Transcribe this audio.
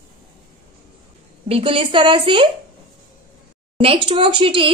बिल्कुल इस तरह से। Next worksheet.